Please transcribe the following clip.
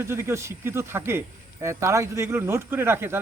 যদি কেউ শিক্ষিত থাকে, তারা যদি এগুলো নোট করে রাখে তাহলে।